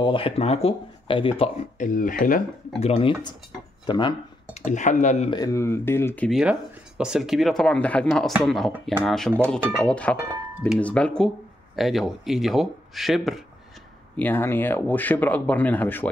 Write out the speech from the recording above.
وضحت معاكم. ادي طقم الحلل جرانيت، تمام. الحلة دي الكبيرة، بس الكبيرة طبعا ده حجمها أصلا اهو، يعني عشان برضو تبقى واضحة بالنسبة لكم. ادي اهو، ايدي اهو شبر يعني، والشبر أكبر منها بشوية.